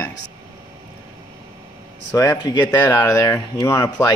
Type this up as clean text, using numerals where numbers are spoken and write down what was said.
So after you get that out of there, you want to apply